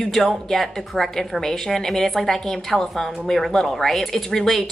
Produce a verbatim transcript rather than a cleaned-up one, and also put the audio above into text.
You don't get the correct information. I mean, it's like that game Telephone when we were little, right? It's relayed.